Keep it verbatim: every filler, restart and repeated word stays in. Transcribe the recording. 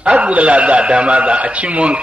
အကုသလတဓမ္မတာအချီးမွမ်း။